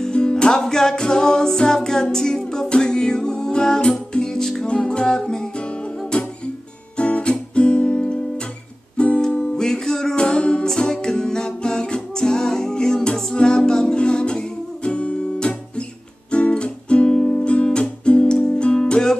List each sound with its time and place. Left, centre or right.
0.0 s music: centre
6.1 s music: left
9.6 s music: centre